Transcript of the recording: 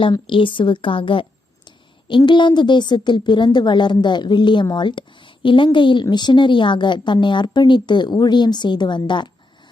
இயேசுவுக்காக. இங்கிலாந்து தேசத்தில் பிறந்து வளர்ந்த வில்லியம் ஆல்ட் இலங்கையில் மிஷனரியாக தன்னை அர்ப்பணித்து ஊழியம் செய்து வந்தார்.